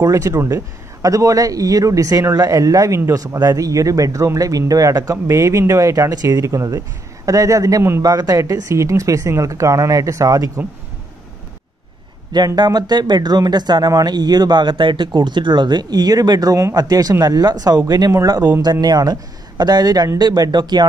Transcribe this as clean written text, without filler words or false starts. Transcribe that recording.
ഉൾക്കൊള്ളിച്ചിട്ടുണ്ട്. അതുപോലെ ഈ ഒരു ഡിസൈനുള്ള എല്ലാ വിൻഡോസും, അതായത് ഈ ഒരു ബെഡ്റൂമിലെ വിൻഡോ അടക്കം ബേ വിൻഡോ ആയിട്ടാണ് ചെയ്തിരിക്കുന്നത്. അതായത് അതിന്റെ മുൻഭാഗത്തായിട്ട് സീറ്റിംഗ് സ്പേസ് നിങ്ങൾക്ക് കാണാനായിട്ട് സാധിക്കും. രണ്ടാമത്തെ ബെഡ്റൂമിന്റെ സ്ഥാനമാണ് ഈ ഒരു ഭാഗത്തായിട്ട് കൊടുത്തിട്ടുള്ളത്. ഈ ഒരു ബെഡ്റൂമും അത്യാവശ്യം നല്ല സൗകര്യമുള്ള റൂം തന്നെയാണ്. അതായത് രണ്ട് ബെഡൊക്കെയാണ്.